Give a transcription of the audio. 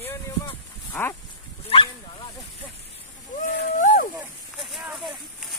Hah?